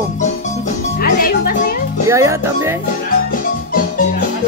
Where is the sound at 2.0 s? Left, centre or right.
Centre.